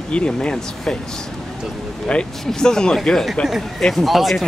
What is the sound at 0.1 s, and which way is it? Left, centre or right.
Speech, left.